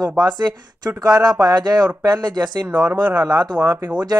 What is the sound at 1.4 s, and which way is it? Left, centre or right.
Speech, right.